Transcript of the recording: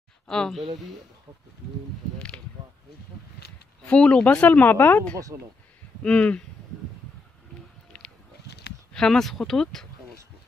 بلدي خط 2 3 4 5. فول وبصل مع بعض. فول وبصل. 5 خطوط. 5 خطوط.